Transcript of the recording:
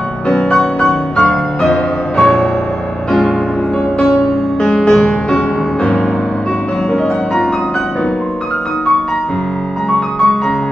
(no speech)